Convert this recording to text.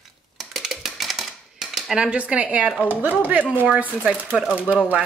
And I'm just gonna add a little bit more since I put a little less.